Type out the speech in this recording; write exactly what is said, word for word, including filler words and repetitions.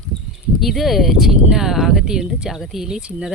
இது சின்ன அகத்தி வந்து அகத்தியிலே சின்னதாக.